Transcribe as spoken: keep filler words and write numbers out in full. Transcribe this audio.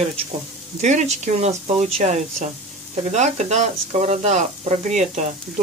Дырочку. Дырочки у нас получаются тогда, когда сковорода прогрета.